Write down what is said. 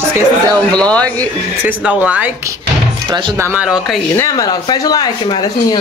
Esqueça de dar um vlog, esqueça de dar um like pra ajudar a Maroca aí, né, Maroca? Pede o like, Mara, as meninas.